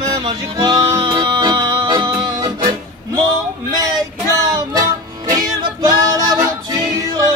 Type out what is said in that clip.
Mais moi j'y crois. Mon mec à moi, il me parle d'aventure.